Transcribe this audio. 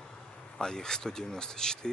А их 194.